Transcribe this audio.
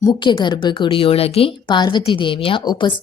ಮುಖ್ಯ ಗರ್ಭಗುಡಿಯೊಳಗೆ ಪಾರ್ವತಿ ದೇವಿಯ.